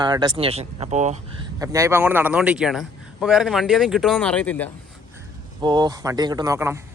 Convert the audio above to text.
Destination. അപ്പോൾ ഞാനിപ്പോൾ അങ്ങോട്ട് നടന്നുകൊണ്ടിരിക്കുകയാണ്. അപ്പോൾ വേറെ വണ്ടി ഏതെങ്കിലും കിട്ടുമെന്നൊന്നും അറിയത്തില്ല. അപ്പോൾ വണ്ടിയും കിട്ടും നോക്കണം.